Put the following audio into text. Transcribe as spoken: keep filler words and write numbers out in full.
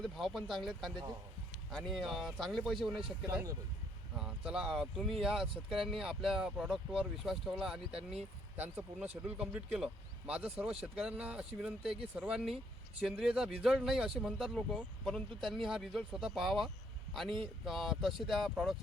भाव पण चांगले आहेत कांद्याचे आणि अं, चांगले पैसे होण्याची शक्यता आहे. चांगले पैसे. हां, चला, अं, तुम्ही या शेतकऱ्यांनी आपल्या प्रॉडक्टवर विश्वास ठेवला आणि त्यांनी त्यांचं पूर्ण शेड्यूल कंप्लीट केलं. माझं सर्व शेतकऱ्यांना अशी विनंती आहे की सर्वांनी सेंद्रियचा रिझल्ट नाही असे म्हणतात लोक, परंतु त्यांनी हा रिझल्ट स्वतः पाहावा आणि अं, तसे त्या प्रॉडक्टचा.